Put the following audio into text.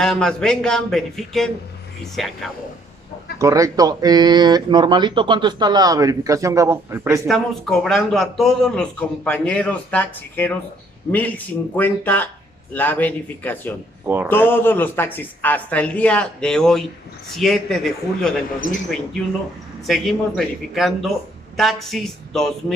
Nada más vengan, verifiquen y se acabó. Correcto. Normalito, ¿cuánto está la verificación, Gabo? El precio. Estamos cobrando a todos los compañeros taxijeros 1050 la verificación. Correcto. Todos los taxis hasta el día de hoy, 7 de julio del 2021, seguimos verificando taxis 2000.